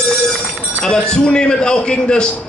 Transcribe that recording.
Aber zunehmend auch gegen das